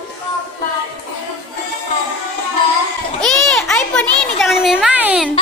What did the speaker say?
Ih, iPhone ini jangan main-main.